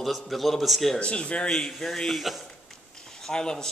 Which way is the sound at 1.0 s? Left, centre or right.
Left.